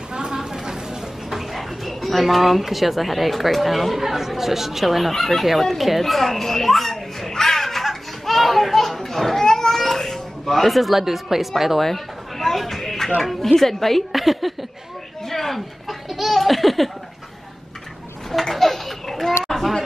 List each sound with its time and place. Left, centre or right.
0.1 s a sound: right
1.3 s a woman's voice: centre
7.3 s children playing: centre
11.0 s speech: centre
11.8 s a sound: centre
13.2 s a woman's voice: centre
14.1 s a woman's voice: centre
15.2 s a sound: centre
16.1 s laughter: centre
18.4 s children playing: centre